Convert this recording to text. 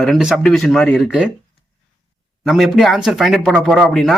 ரெண்டு சப்டிவிஷன் மாதிரி இருக்குது. நம்ம எப்படி answer find out பண்ண போகிறோம் அப்படின்னா,